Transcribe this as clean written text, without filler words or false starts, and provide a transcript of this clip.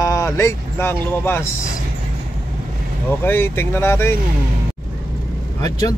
Late lang lumabas. Okay, tingnan natin. At yan.